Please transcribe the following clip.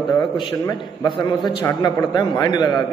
होता है क्वेश्चन में, बस हमें उसे छांटना पड़ता है माइंड लगा के।